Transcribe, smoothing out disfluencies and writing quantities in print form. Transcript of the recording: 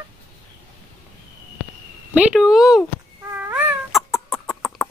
Mithu.